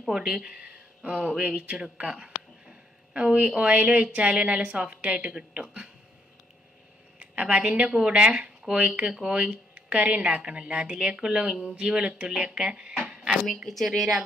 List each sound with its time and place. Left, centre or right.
0.1 s speech: centre
1.4 s a sound: centre
3.4 s speech: centre
7.2 s speech: right
13.7 s speech: centre